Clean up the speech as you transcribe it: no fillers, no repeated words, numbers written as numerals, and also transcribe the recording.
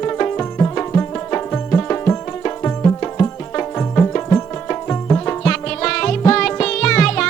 একলাই বসিয়া।